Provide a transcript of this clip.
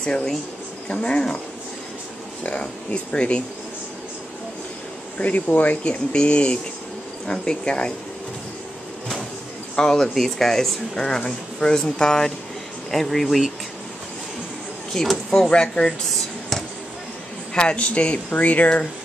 Silly. Come out. So, he's pretty. Pretty boy, getting big. I'm a big guy. All of these guys are on frozen thawed every week. Keep full records. Hatch date, breeder.